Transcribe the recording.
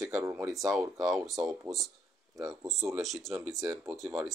Cei care urmăriți AUR, că AUR s-au opus cu surle și trâmbițe împotriva.